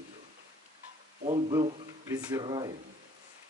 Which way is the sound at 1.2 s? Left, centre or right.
Centre.